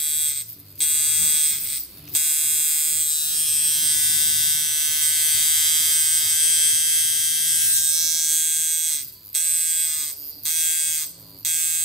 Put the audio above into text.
(no speech)